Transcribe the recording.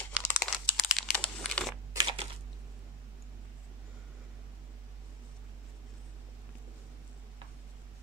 (no speech)